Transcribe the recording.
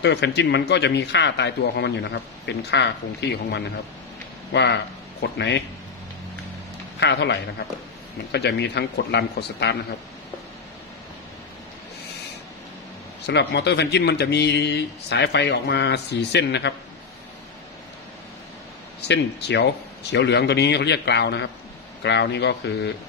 เตอร์ flange มันก็จะมีค่าตายตัวของมันอยู่นะครับ เป็นค่าคงที่ของมันนะครับ ว่าขดไหน ค่าเท่าไหร่นะครับ มันก็จะมีทั้งขด run ขดสตาร์ทนะครับ สำหรับมอเตอร์ flange มันจะมีสายไฟออกมา4เส้นนะครับ เส้นเขียวเขียวเหลืองตัวนี้เขาเรียก ground นะครับ ground นี่ก็คือ